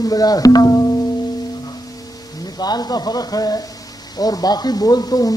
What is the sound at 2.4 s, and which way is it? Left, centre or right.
Speech, left.